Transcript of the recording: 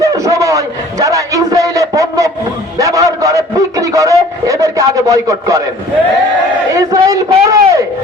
সময় যারা ইসরায়েলে পণ্য ব্যবহার করে, বিক্রি করে, এদেরকে আগে বয়কট করেন। ইসরায়েল পরে।